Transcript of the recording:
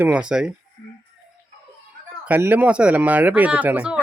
മോശമായി. കല്ല് മോശമല്ല, മഴ പെയ്തിട്ടാണ്.